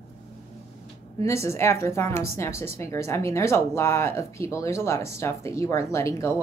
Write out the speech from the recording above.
And this is after Thanos snaps his fingers. I mean, there's a lot of people, there's a lot of stuff that you are letting go